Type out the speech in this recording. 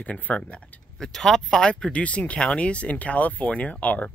To confirm that. The top 5 producing counties in California are